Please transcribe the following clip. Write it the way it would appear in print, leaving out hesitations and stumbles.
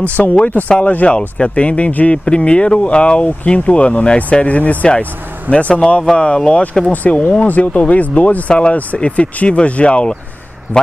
São 8 salas de aulas que atendem de primeiro ao quinto ano, né, as séries iniciais. Nessa nova lógica vão ser 11 ou talvez 12 salas efetivas de aula.